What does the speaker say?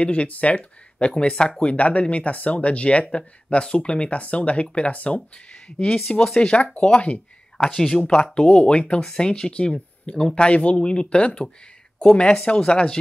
Do jeito certo, vai começar a cuidar da alimentação, da dieta, da suplementação, da recuperação. E se você já corre, atingir um platô ou então sente que não está evoluindo tanto, comece a usar as